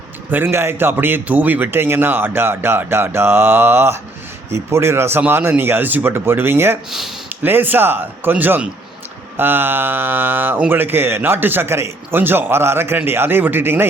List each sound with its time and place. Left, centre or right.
0.3 s a man's voice: right